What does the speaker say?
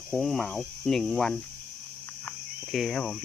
โค้งเหมา1 วัน โอเคครับผม